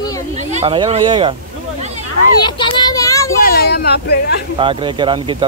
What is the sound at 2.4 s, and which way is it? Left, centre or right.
Speech, centre.